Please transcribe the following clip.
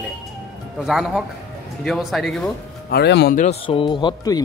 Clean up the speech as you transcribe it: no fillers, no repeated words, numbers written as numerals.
তো যা নহওক, ভিডিঅ'বোৰ চাই থাকিব। আৰু এই মন্দিৰৰ চৌহদটো।